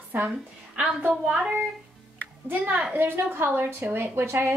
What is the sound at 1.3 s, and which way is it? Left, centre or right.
Speech, centre.